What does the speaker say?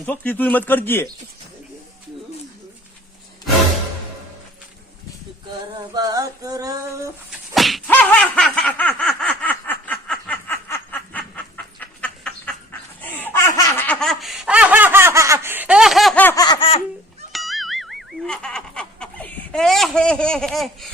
શું કીધું હિંમત કરજે. કરવા કર.